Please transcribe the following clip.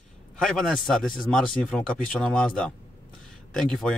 Hi Vanessa, this is Marcin from Capistrano Mazda. Thank you for your